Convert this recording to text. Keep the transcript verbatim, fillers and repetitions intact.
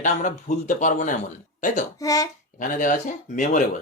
এটা আমরা ভুলতে পারবো না এমন, তাই তো? হ্যাঁ। এখানে দেওয়া আছে মেমোরেবল।